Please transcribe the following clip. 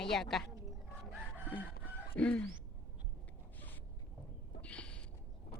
Yaka.